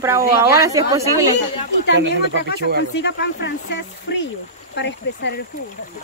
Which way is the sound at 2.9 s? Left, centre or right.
Left.